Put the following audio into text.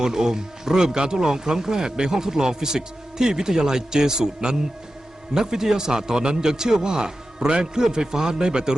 นโอห์มเริ่มการทดลองครั้งแรกในห้องทดลองฟิสิกส์ที่วิทยาลัยเจสูตนั้น นักวิทยาศาสตร์ตอนนั้นยังเชื่อว่าแรงเคลื่อนไฟฟ้าในแบตเตอ